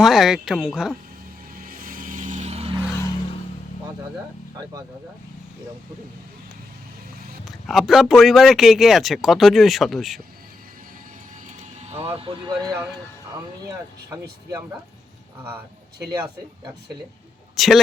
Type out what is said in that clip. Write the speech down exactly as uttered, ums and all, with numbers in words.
হয় এক একটা মুখা? পাঁচ হাজার, সাড়ে পাঁচ হাজার এরকম করে নিই। আপনার পরিবারে কে কে আছে, কতজন সদস্য? আমার পরিবারে আমি আমি আর স্বামী স্ত্রী আমরা, আর ছেলে আছে, এক ছেলে। ছেলে।